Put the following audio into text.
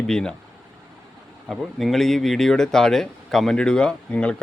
ബീന. അപ്പോൾ നിങ്ങൾ ഈ വീഡിയോയുടെ താഴെ കമന്റ് ഇടുക. നിങ്ങൾക്ക്.